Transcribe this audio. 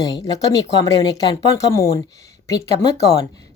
อย แล้วก็มีความเร็วในการป้อนข้อมูล ผิดกับเมื่อก่อน